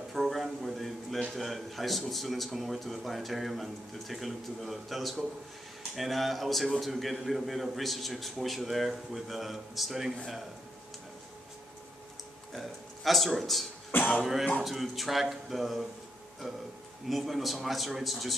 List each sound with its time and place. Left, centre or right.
0.1 s a sound: centre
1.3 s speech: centre
12.5 s speech: centre
13.9 s speech: left
14.6 s speech: centre
16.4 s speech: centre
17.1 s speech: centre